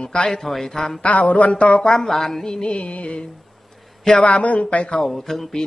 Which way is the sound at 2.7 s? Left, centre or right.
Left.